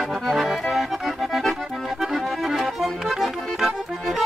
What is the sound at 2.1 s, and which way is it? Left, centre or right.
Music, centre.